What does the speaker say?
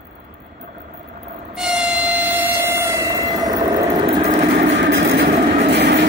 (no speech)